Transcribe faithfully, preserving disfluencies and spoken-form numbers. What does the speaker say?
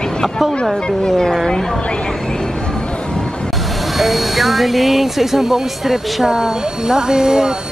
A polar bear. Ang galing. So, isang buong strip siya. Love it.